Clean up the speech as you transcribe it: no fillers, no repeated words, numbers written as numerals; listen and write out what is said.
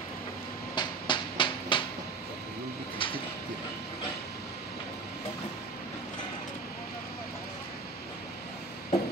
Bundan bir.